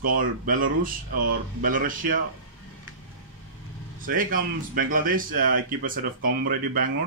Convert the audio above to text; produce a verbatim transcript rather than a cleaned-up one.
Called Belarus or Belarusia. So here comes Bangladesh. Uh, I keep a set of commemorative banknotes.